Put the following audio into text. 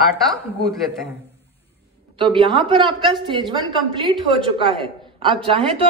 आटा गूंद लेते हैं। तो अब यहाँ पर आपका स्टेज 1 कंप्लीट हो चुका है। आप चाहें तो